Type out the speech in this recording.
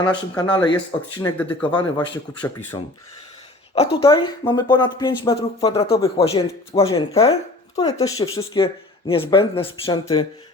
Na naszym kanale jest odcinek dedykowany właśnie ku przepisom. A tutaj mamy ponad 5 metrów kwadratowych łazienkę, w której też się wszystkie niezbędne sprzęty